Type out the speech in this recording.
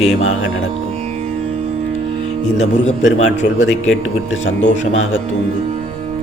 நிச்சயமாக நடக்கும். இந்த முருகப்பெருமான் சொல்வதை கேட்டுவிட்டு சந்தோஷமாக தூங்கு.